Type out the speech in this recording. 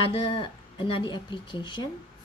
Another application.